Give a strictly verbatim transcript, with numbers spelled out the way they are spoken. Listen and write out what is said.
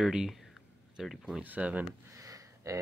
thirty, thirty point seven.